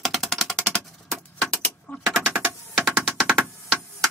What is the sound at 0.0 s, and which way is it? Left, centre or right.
Typewriter, centre.